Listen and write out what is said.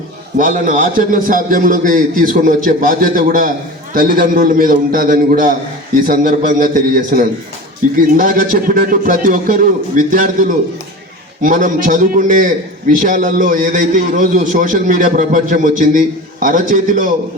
వాళ్ళను ఆచరణ సాధ్యంలోకి తీసుకొని వచ్చే బాధ్యత కూడా తల్లిదండ్రుల మీద ఉంటుందని కూడా ఈ సందర్భంగా తెలియజేస్తున్నాను. ఇక ఇందాక చెప్పినట్టు ప్రతి ఒక్కరూ విద్యార్థులు మనం చదువుకునే విషయాలలో ఏదైతే ఈరోజు సోషల్ మీడియా ప్రపంచం వచ్చింది, అరచేతిలో.